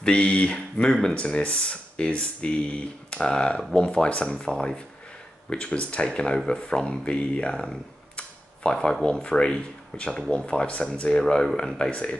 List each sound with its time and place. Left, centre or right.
0.0 s speech: left